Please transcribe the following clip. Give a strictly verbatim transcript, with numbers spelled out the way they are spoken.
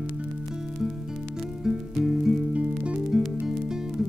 (no speech)